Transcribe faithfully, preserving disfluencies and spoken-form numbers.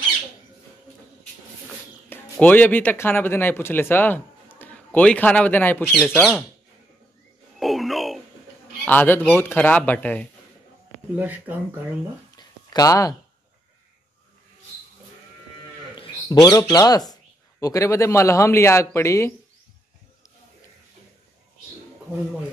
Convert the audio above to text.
कोई अभी तक खाना बदे नहीं पूछले सा, कोई खाना बदे नहीं पूछले सा। Oh no! आदत बहुत खराब बाटे। प्लस काम करूँगा। का बोरो प्लस ओकरे बदे मलहम लिया के पड़ी। कौन?